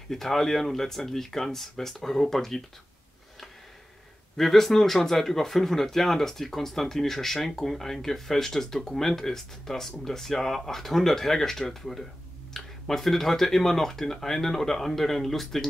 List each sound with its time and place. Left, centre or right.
0.1 s speech: centre
4.4 s speech: centre